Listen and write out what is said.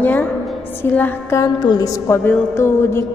Silahkan tulis qabiltu di